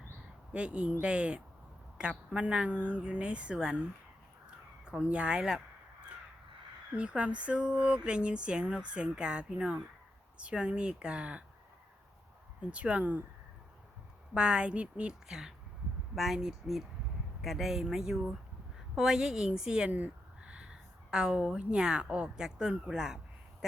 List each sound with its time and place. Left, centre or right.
0.5 s speech: right
5.0 s speech: right
6.9 s speech: right
12.7 s speech: right
14.3 s speech: right
15.3 s speech: centre
22.9 s a sound: centre